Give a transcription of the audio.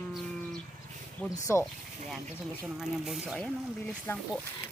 bunso. Ayan, gusto gusto ng kanyang bunso. Ayan, oh, ang bilis lang po.